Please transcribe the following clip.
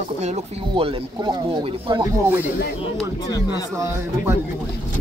Look for you all them. Come up more with it. Come up more with it. Whole team, that's everybody know it.